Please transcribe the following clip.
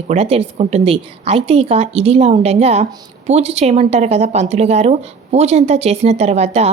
కూడా తెలుసుకుంటుంది. అయితే ఇక ఇదిలా ఉండగా పూజ చేయమంటారు కదా పంతులు గారు. పూజ అంతా చేసిన తర్వాత.